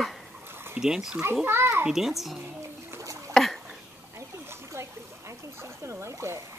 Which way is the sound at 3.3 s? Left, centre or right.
Centre.